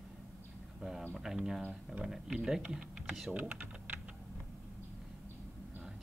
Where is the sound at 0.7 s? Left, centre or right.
Centre.